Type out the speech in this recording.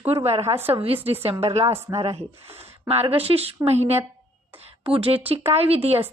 गुरुवार हा 26 डिसेंबरला असणार आहे. मार्गशीर्ष महिन्यात पूजेची काय विधी असते?